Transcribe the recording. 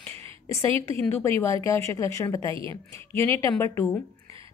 संयुक्त हिंदू परिवार के आवश्यक लक्षण बताइए। Unit number 2।